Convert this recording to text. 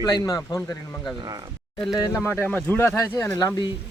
લાઈનમાં ફોન કરીને મંગાવેલી. એટલે એટલા માટે આમાં જુડા થાય છે અને લાંબી.